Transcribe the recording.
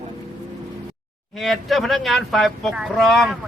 เหตุเจ้าพนักงานฝ่ายปกครอง